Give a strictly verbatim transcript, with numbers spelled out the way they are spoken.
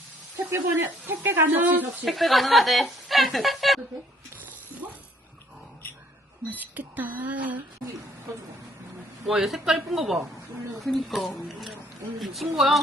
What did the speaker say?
택배 보내, 택배 가능. 택배 가능하대. 맛있겠다. 와, 얘 색깔 이쁜 거 봐. 그니까. 미친 거야.